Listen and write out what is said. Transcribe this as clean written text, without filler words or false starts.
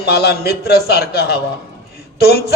मला मित्र सारखा हवा. तुमचा.